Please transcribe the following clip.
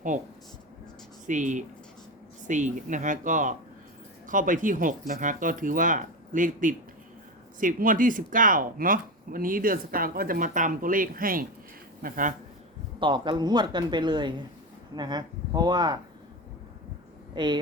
6 4 4นะคะก็ เข้าไปที่ 6 นะคะ ก็ถือว่าเลขติด 10 งวดที่ 19 เนาะวันนี้เดือนสกาวก็จะมาตามตัวเลขให้ นะคะ ต่อกันงวดกันไปเลย นะฮะเพราะว่า